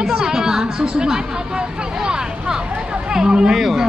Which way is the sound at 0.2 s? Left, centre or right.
Centre.